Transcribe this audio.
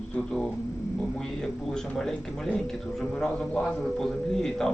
То ми як були ще маленькі-маленькі, то вже ми разом лазили по землі і там.